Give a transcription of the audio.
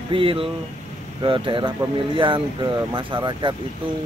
Dapil, ke daerah pemilihan, ke masyarakat itu.